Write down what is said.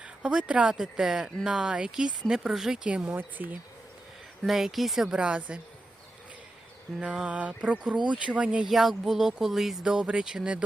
Ви тратите на якісь непрожиті емоції, на якісь образи, на прокручування, як було колись добре чи не.